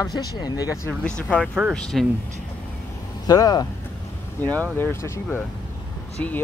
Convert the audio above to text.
Competition. They got to release their product first, and ta-da! You know, there's Toshiba, CEO.